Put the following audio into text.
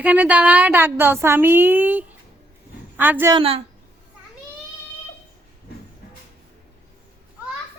এখানে দাঁড়ায় ডাক দাও, সামি, আর যেও না।